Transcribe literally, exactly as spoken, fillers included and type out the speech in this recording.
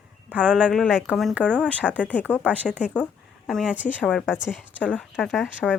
ভালো লাগলে like comment করো, আর সাথে থেকো, পাশে থেকো, আমি আছি সবার পাশে। চলো টাটা সবাই।